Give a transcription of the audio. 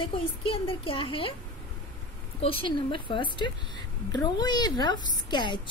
देखो इसके अंदर क्या है, question number first, draw a rough sketch.